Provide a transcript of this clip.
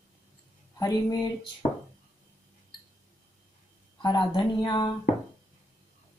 हरी मिर्च, हरा धनिया।